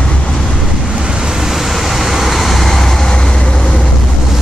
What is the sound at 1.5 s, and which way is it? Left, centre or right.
Vehicle, centre.